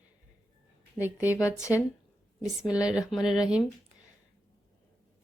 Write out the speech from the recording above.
দেখতেই পাচ্ছেন। বিসমিল্লাহির রহমানির রহিম।